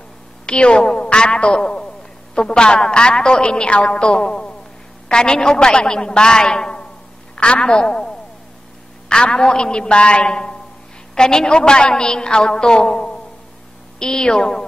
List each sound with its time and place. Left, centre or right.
0.5 s a woman's voice: left
9.1 s a woman's voice: centre